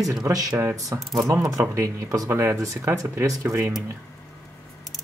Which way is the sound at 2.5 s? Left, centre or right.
Right.